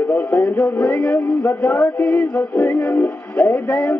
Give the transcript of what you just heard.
Those banjos ringing, the darkies are singing, they dance.